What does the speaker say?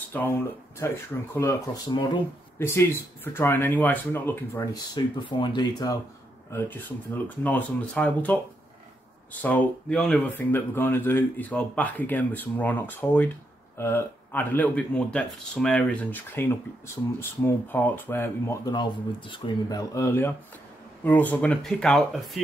Stone texture and colour across the model. This is for trying anyway, so we're not looking for any super fine detail, just something that looks nice on the tabletop. So the only other thing that we're going to do is go back again with some Rhinox Hide, add a little bit more depth to some areas and just clean up some small parts where we might have gone over with the Screaming Bell earlier. We're also going to pick out a few